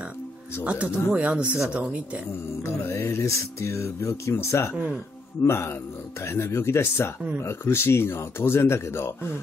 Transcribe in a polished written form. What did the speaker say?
あったと思うよ、あの姿を見て。うん、だから ALS っていう病気もさ、まあ大変な病気だしさ、苦しいのは当然だけど、